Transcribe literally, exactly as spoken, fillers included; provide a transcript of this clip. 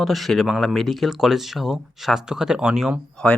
Sherebangla medical কলেজসহ স্বাস্থ্য খাতের অনিয়ম।